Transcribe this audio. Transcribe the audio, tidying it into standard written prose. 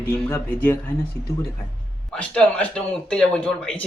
ডিম গা ভেজিয়া খায় না সিদ্ধ করে খায়? মাস্টার মাস্টার, মুততে যাবো, জোর পাইছে।